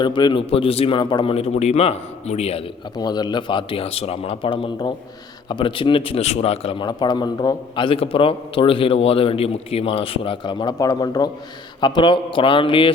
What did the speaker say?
30 ஜுஸி மனப்பாடம் பண்ணிட முடியுமா? முடியாது. அப்போ முதல்ல ஃபாத்திஹா சூரா மனப்பாடம் பண்ணுறோம். அப்புறம் சின்ன சின்ன சூறாக்களை மனப்பாடம் பண்ணுறோம். அதுக்கப்புறம் தொழுகையில் ஓத வேண்டிய முக்கியமான சூறாக்களை மனப்பாடம் பண்ணுறோம். அப்புறம் குரான்லேயே.